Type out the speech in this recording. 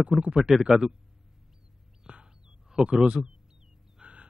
కునుకు పట్టేది కాదు. ఒకరోజు.